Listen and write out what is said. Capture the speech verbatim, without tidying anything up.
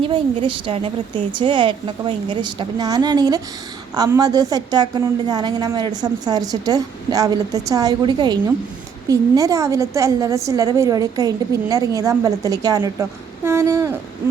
ഭയങ്കര ഇഷ്ടമാണ്, പ്രത്യേകിച്ച് ഏട്ടനൊക്കെ ഭയങ്കര ഇഷ്ടമാണ്. അപ്പം ഞാനാണെങ്കിൽ അമ്മ അത് സെറ്റാക്കണോണ്ട് ഞാനങ്ങനെ അമ്മയോട് സംസാരിച്ചിട്ട് രാവിലത്തെ ചായ കൂടി കഴിഞ്ഞു. പിന്നെ രാവിലത്തെ അല്ലറ ചില്ലറ പരിപാടിയൊക്കെ കഴിഞ്ഞിട്ട് പിന്നെ ഇറങ്ങിയത് അമ്പലത്തിലേക്കാണ് കേട്ടോ. ഞാൻ.